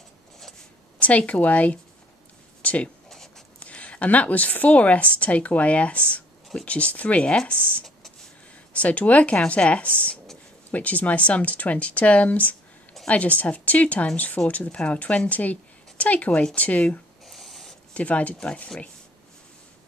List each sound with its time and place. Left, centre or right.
0.9 s speech: left
3.1 s writing: centre
3.5 s speech: left
17.2 s a sound: centre
17.9 s speech: left